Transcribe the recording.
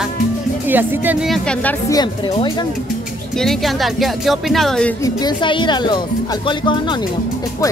Y así tenían que andar siempre, oigan. Tienen que andar. ¿Qué ha opinado? ¿Y piensa ir a los Alcohólicos Anónimos después?